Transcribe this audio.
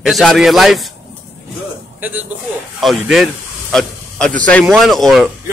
Inside of your life? Good. Did this before. Oh, you did? The same one or?